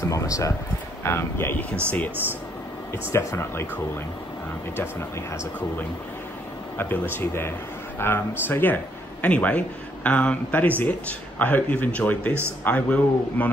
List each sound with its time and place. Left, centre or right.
0.0 s speech: left
1.0 s speech: left
2.9 s speech: left
6.8 s a man's voice: left